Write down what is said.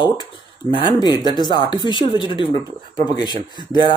Man-made, that is the artificial vegetative propagation. There